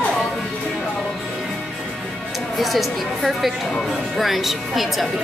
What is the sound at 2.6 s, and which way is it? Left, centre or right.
A woman's voice, centre.